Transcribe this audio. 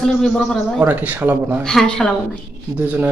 বড় করা যায়। ওরা কি শালা বোনা? হ্যাঁ, শালা বোনাই। দুজনে।